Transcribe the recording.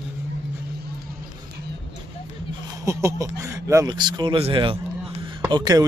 That looks cool as hell. Okay.